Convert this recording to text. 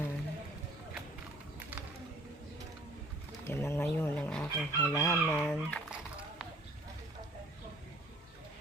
Yan na ngayon ang aking halaman.